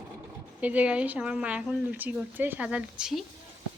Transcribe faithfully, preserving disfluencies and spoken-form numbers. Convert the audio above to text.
এই যে গাইস, আমার মা এখন লুচি করছে, সাদা লুচি।